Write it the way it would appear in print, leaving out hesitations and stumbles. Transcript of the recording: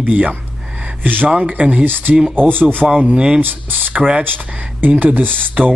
Zhang and his team also found names scratched into the stone.